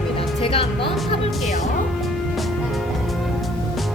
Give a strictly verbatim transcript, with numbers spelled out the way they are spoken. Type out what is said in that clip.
제가 한번 타볼게요.